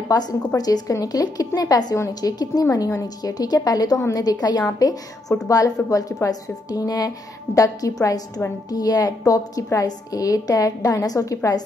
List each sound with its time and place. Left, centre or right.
0.1 s a woman's voice: left